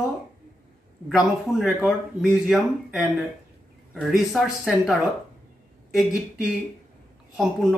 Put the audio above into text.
Gramophone Record Museum and Research চেণ্টাৰত এই গীতটি সম্পূৰ্ণ।